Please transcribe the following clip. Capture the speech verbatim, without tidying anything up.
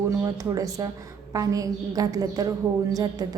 व थोडंसं पाणी घातलं तर होऊन जातं.